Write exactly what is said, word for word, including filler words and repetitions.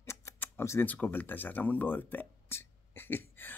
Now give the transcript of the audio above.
Amsideni suko Baltazar na mun ba pet.